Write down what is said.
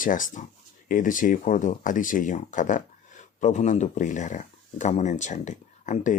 చేస్తాం, ఏది చేయకూడదో అది చెయ్యం కదా. ప్రభునందు ప్రియులారా, గమనించండి. అంటే.